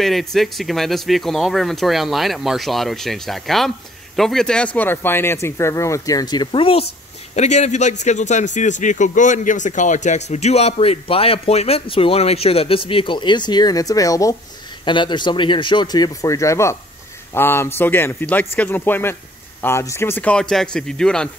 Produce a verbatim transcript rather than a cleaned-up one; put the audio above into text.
eight eight six. You can find this vehicle in all of our inventory online at marshall auto exchange dot com. Don't forget to ask about our financing for everyone with guaranteed approvals. And again, if you'd like to schedule time to see this vehicle, go ahead and give us a call or text. We do operate by appointment, so we want to make sure that this vehicle is here and it's available, and that there's somebody here to show it to you before you drive up. Um, so again, if you'd like to schedule an appointment, uh, just give us a call or text. If you do it on